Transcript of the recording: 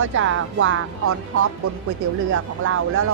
ก็จะวาง on top บนก๋วยเตี๋ยวเรือของเราแล้วเรา